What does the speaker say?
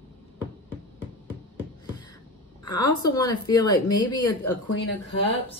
I also want to feel like maybe a Queen of Cups.